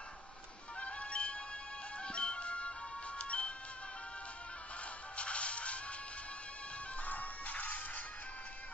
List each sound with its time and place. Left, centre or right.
0.7 s music: left
5.1 s music: left
7.1 s music: left